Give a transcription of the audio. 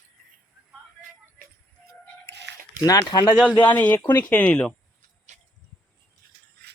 না, ঠান্ডা জল দেওয়া নেই, এক্ষুনি খেয়ে নিল।